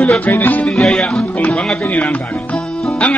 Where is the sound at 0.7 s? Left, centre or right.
Centre.